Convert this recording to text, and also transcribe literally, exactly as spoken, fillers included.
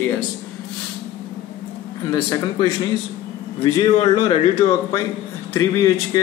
Areas. And the second question is, విజయవాడలో ready to occupy three B H K.